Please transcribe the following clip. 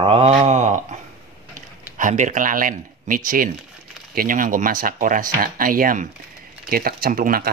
Oh, hampir kelalen micin. Kayaknya nganggo Masako rasa ayam. Kita cemplung.